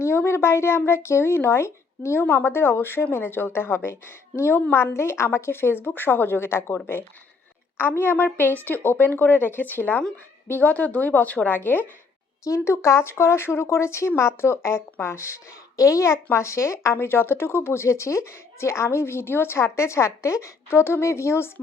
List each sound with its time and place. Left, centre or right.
0.0 s a woman's voice: left
12.5 s speech: left